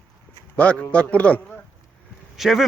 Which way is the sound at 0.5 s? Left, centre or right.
Left.